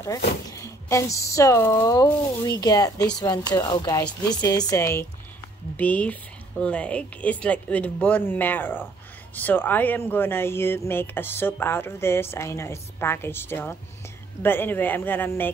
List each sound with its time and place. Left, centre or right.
0.5 s speech: centre